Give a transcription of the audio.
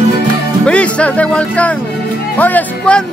Brisas de Hualcán, hoy es cuando.